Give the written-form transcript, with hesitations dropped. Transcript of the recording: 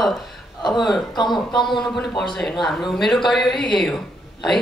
अब कमाउनु पनि पर्छ। हेर्नु, हाम्रो मेरो करियरै यही हो है।